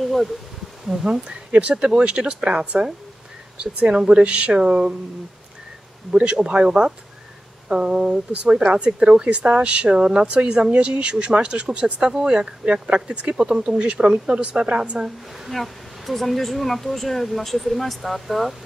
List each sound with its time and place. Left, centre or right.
0.0 s speech: centre
1.2 s speech: right
6.3 s speech: right
15.0 s speech: centre